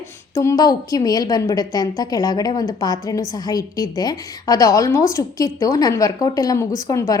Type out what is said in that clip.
ತುಂಬ ಉಕ್ಕಿ ಮೇಲೆ ಬಂದುಬಿಡುತ್ತೆ ಅಂತ ಕೆಳಗಡೆ ಒಂದು ಪಾತ್ರೆನೂ ಸಹ ಇಟ್ಟಿದ್ದೆ. ಅದು ಆಲ್ಮೋಸ್ಟ್ ಉಕ್ಕಿತ್ತು. ನಾನು ವರ್ಕೌಟ್ ಎಲ್ಲ ಮುಗಿಸ್ಕೊಂಡು ಬರೋ.